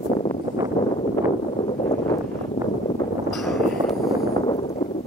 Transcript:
(no speech)